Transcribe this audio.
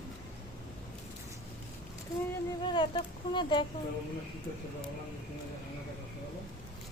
তুমি যদি এবার এতক্ষণে দেখো। কি করছো? রান্নাটা করতে বলো।